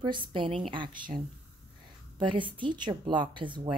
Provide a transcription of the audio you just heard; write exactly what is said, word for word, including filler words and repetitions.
Spinning action. But his teacher blocked his way.